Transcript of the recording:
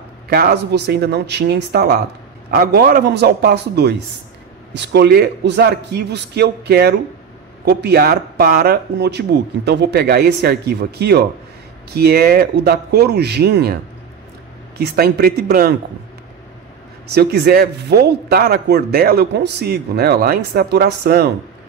caso você ainda não tinha instalado. Agora vamos ao passo 2. Escolher os arquivos que eu quero copiar para o notebook. Então vou pegar esse arquivo aqui, ó, que é o da corujinha, que está em preto e branco. Se eu quiser voltar a cor dela, eu consigo, né? Lá em saturação.